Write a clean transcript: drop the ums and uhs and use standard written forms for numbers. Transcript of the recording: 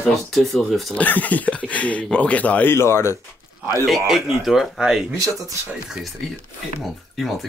Dat is te veel ruf te laten. Ik zweer je. Maar ook echt een hele harde. Ik niet hoor. Hij. Wie zat dat te scheten gisteren? Hier, iemand. Iemand.